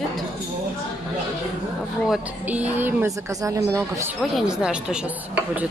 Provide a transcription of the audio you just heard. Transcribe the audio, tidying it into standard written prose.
Вот, и мы заказали много всего. Я не знаю, что сейчас будет.